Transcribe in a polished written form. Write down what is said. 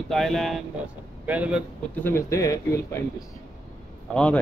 Thailand or wherever Buddhism is there, you will find this. All right.